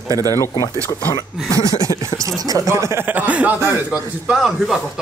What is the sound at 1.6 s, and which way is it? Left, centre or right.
Speech, left.